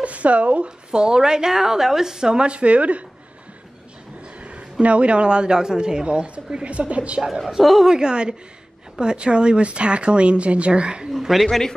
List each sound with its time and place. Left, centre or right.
0.0 s speech: right
0.7 s a woman's voice: right
4.2 s a man's voice: right
7.4 s a woman's voice: centre
7.9 s speech: right
11.1 s a woman's voice: centre